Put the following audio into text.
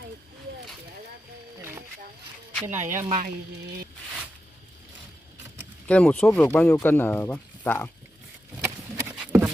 Cái này mai. Cái này một xốp được bao nhiêu cân ở bác Tạo?